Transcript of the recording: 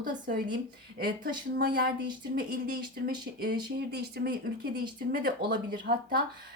Da söyleyeyim. Taşınma, yer değiştirme, il değiştirme, şehir değiştirme, ülke değiştirme de olabilir. Hatta.